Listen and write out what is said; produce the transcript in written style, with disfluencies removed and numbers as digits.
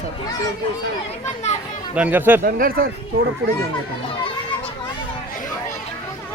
Dhangar sir. Dhangar sir, थोडं पुढे घेऊन येतो.